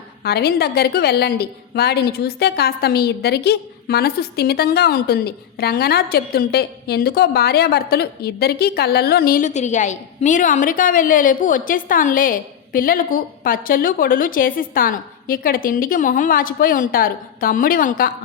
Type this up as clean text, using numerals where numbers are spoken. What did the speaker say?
అరవింద్ దగ్గరకు వెళ్ళండి. వాడిని చూస్తే కాస్త మీ ఇద్దరికీ మనసు స్థిమితంగా ఉంటుంది. రంగనాథ్ చెప్తుంటే ఎందుకో భార్యాభర్తలు ఇద్దరికీ కళ్ళల్లో నీళ్లు తిరిగాయి. మీరు అమెరికా వెళ్ళేలోపు వచ్చేస్తానులే. పిల్లలకు పచ్చళ్ళు పొడులు చేసిస్తాను. ఇక్కడ తిండికి మొహం వాచిపోయి ఉంటారు. తమ్ముడి వంక.